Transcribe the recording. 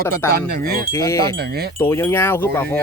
ตันๆ อย่างนี้ โอเค ตันๆ อย่างนี้ โตยาวๆ คือปลาค่อ